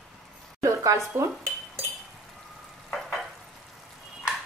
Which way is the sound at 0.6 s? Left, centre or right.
Right.